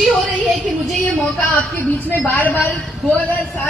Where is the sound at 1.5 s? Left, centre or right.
Left.